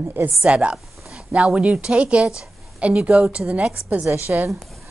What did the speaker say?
Is set up. Now when you take it and you go to the next position,